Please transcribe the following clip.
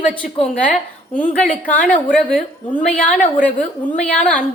வச்சுக்கோங்க, உங்களுக்கான உறவு, உண்மையான உறவு, உண்மையான அன்பு.